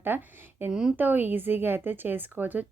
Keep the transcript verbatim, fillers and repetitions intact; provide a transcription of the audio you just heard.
ఎంతో ఈజీగా అయితే చేసుకోవచ్చు.